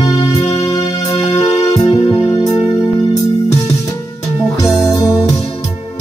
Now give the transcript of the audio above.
Mojado.